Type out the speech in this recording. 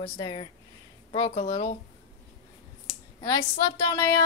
Was there. Broke a little. And I slept on a